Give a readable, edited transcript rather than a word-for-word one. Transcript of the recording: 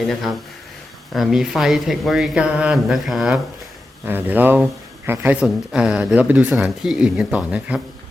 นะครับ มีไฟเทคบริการนะครับ เดี๋ยวเราหากใครสนเดี๋ยวเราไปดูสถานที่อื่นกันต่อนะครับ